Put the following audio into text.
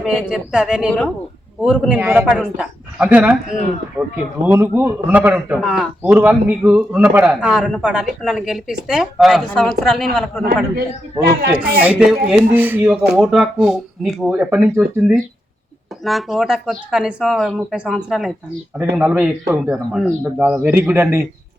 ఏం చెప్తే అదే నేను ఊరుకు నేను రుణపడి ఉంటా. అంతేనా? ఓకే, ఊరుకు రుణపడి ఉంటాం. ఊరు వాళ్ళు మీకు రుణపడాలి. రుణపడాలి. ఇప్పుడు నన్ను గెలిపిస్తే 5 సంవత్సరాలు నేను వాళ్ళకి రుణపడి ఉంటా. ఓకే, అయితే ఏంది ఈ ఒక ఓటు హక్కు నీకు ఎప్పటి నుంచి వచ్చింది? నాకు ఓటు హక్కు వచ్చి కనీసం 30 సంవత్సరాలు అవుతుంది. అంటే నీకు 40 ఎక్కువ ఉంటాయి అన్నమాట. వెరీ గుడ్ అండి.